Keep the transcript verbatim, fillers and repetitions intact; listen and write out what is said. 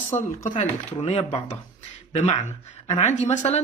القطع الإلكترونية ببعضها. بمعنى أنا عندي مثلا.